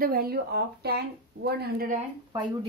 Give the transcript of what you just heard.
The value of tan 105.